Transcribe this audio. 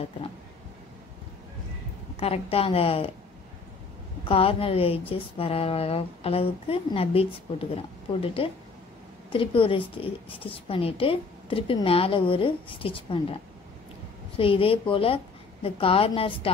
இருக்கிறேன். கரெக்டாக அந்த கார்னர் எட்ஜஸ் வர அளவுக்கு நான் பீட்ஸ் போட்டுக்கிறேன். போட்டுட்டு திருப்பி ஒரு ஸ்டிச் பண்ணிவிட்டு திருப்பி மேலே ஒரு ஸ்டிச் பண்ணுறேன். ஸோ இதே போல் இந்த கார்னர்.